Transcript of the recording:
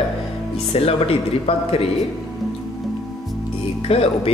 ඉස්සෙල්ලා ඔබට ඉදිරිපත් කරේ ඒක ඔබේ.